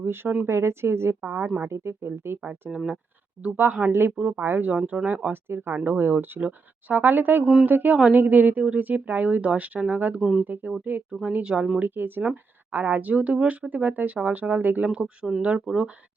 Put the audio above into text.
ভীষণ বেড়েছে যে পা আর মাটিতে ফেলতেই পারছিলাম না। দুপা হাঁটলেই পুরো পায়ের যন্ত্রণায় অস্থির কাণ্ড হয়ে উঠছিল। সকালে তাই ঘুম থেকে অনেক দেরিতে উঠেছি, প্রায় ওই 10টা নাগাদ ঘুম থেকে উঠে একটুখানি জলমুড়ি খেয়েছিলাম। আর আজ যেহেতু বৃহস্পতিবার, তাই সকাল সকাল দেখলাম খুব সুন্দর পুরো।